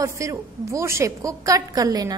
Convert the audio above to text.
और फिर वो शेप को कट कर लेना।